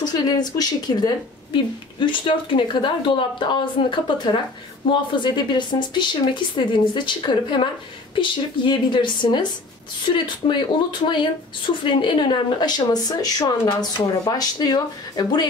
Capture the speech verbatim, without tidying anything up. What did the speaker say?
Sufleleriniz bu şekilde bir üç dört güne kadar dolapta ağzını kapatarak muhafaza edebilirsiniz. Pişirmek istediğinizde çıkarıp hemen pişirip yiyebilirsiniz. Süre tutmayı unutmayın. Suflenin en önemli aşaması şu andan sonra başlıyor. Buraya